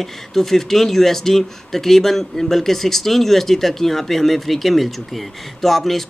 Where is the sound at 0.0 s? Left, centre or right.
Centre.